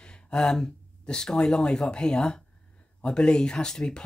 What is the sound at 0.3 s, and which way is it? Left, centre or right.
Speech, centre.